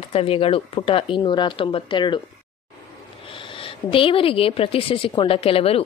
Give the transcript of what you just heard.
ಕರ್ತವ್ಯಗಳು, ಪುಟ 292. ದೇವರಿಗೆ ಪ್ರತಿಷ್ಠಿಸಿಕೊಂಡ ಕೆಲವರು.